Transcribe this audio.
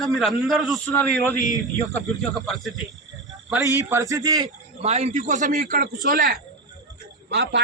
మీరు అందరూ చూస్తున్నారు ఈరోజు ఈ యొక్క బ్రిడ్జ్ యొక్క పరిస్థితి. మరి ఈ పరిస్థితి మా ఇంటి కోసం ఇక్కడ కూర్చోలే, మా.